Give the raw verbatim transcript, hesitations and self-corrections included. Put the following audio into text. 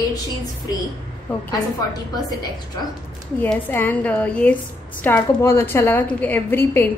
She's free. Okay. As a forty percent extra. Yes, and ये star को बहुत अच्छा लगा क्योंकि एवरी पेंटिंग।